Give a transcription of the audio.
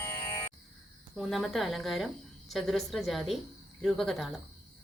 മൂന്നാമത്തെ അലങ്കാരം ചതുരശ്ര ജാതി, രൂപകതാളം.